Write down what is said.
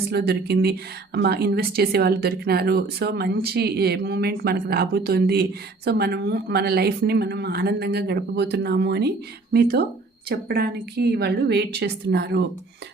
దొరికింది, మా ఇన్వెస్ట్ చేసే వాళ్ళు దొరికినారు. సో మంచి మూమెంట్ మనకు రాబోతుంది. సో మనము మన లైఫ్ని మనం ఆనందంగా గడపబోతున్నాము అని మీతో చెప్పడానికి వాళ్ళు వెయిట్ చేస్తున్నారు.